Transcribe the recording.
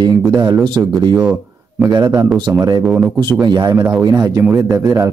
In gudaha loo soo geliyo magaaladan Dhuusamareeb uuna ku sugan yahay madaxweynaha Jamhuuriyadda Federaalk.